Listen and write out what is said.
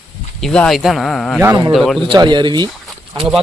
இதானா? இதான் நம்மளோட புதுச்சாலை அருவி. அங்கே.